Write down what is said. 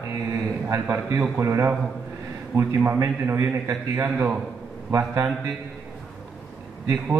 Al Partido Colorado últimamente nos viene castigando bastante. Dejó